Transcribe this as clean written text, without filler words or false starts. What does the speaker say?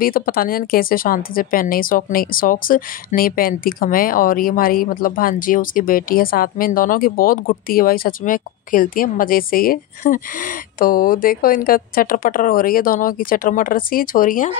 तो पता नहीं कैसे शांति से पहनने सॉक्स नहीं पहनती कम है। और ये हमारी मतलब भांजी है, उसकी बेटी है साथ में, इन दोनों की बहुत घुटती है भाई, सच में खेलती है मज़े से ये। तो देखो इनका चटर पटर हो रही है दोनों की, चटर मटर सी छोरियाँ।